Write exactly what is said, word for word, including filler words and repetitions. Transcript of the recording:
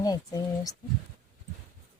घ्यायचं व्यवस्थित.